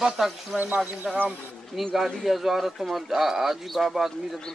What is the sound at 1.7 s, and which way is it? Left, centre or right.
Speech, centre.